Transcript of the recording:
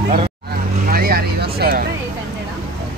800?